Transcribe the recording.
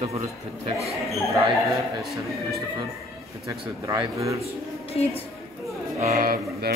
Christophorus protects the driver, Saint Christopher protects the drivers. Kids. There.